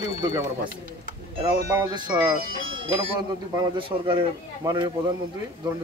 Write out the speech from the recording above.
উদ্যোগে আমরা পাচ্ছি। এটা আমার বাংলাদেশ গণপ্রজাতন্ত্রী বাংলাদেশ সরকারের মাননীয় প্রধানমন্ত্রী।